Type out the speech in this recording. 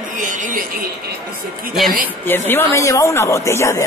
Y se quita, Y encima me he llevado una botella de